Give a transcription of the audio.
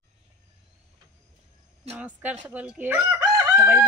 নমস্কার সকলকে, সবাই।